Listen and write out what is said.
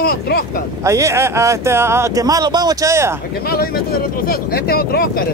Otro Oscar. Ahí, a quemarlo, vamos, Chaya. A quemarlo ahí mete de retroceso. Este es otro Oscar.